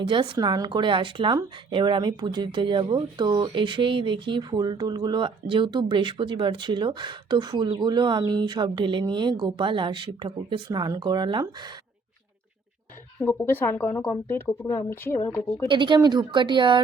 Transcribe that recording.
Just স্নান করে আসলাম, এবার আমি পুজো দিতে যাব। তো এসেই দেখি ফুল টুলগুলো, যেহেতু বৃহস্পতিবার ছিল তো ফুলগুলো আমি সব ঢেলে নিয়ে গোপাল আর শিব ঠাকুরকে স্নান করালাম। গপুকে স্নান করানো কমপ্লিট, গপুকে মুছি। এবার গপুকে এদিকে আমি ধূপকাঠি আর